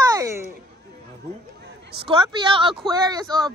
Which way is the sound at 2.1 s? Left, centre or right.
Centre.